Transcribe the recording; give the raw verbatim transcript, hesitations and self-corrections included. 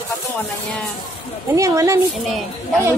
Patung warnanya. Ini yang mana nih? Ini. Yang.